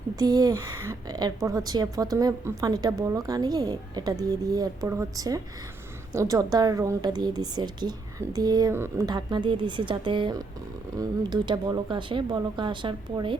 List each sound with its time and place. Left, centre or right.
0.2 s a woman's voice: centre